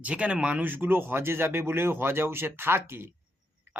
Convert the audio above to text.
যেখানে মানুষগুলো হজে যাবে বলে হজ হাউসে থাকে।